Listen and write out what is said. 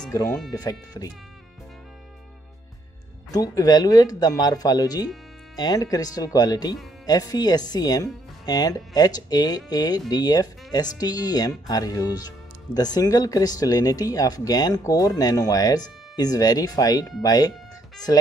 Grown defect free. To evaluate the morphology and crystal quality, FESEM and HAADF STEM are used. The single crystallinity of GaN core nanowires is verified by